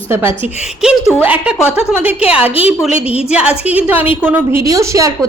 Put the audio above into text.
বুঝতে পারছি। কিন্তু একটা কথা তোমাদেরকে আগেই বলে দিই যে আজকে কিন্তু আমি কোনো ভিডিও শেয়ার করতে